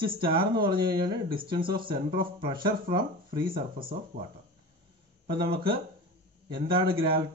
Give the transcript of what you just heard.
Star എന്ന് പറഞ്ഞു കഴിഞ്ഞാൽ distance of centre of pressure from free surface of water. അപ്പം നമുക്ക് എന്താണ് ഗ്രാവിറ്റി?